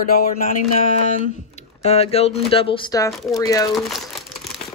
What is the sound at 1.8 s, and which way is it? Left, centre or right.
Speech, left.